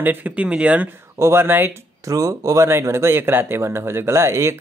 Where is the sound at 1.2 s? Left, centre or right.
Right.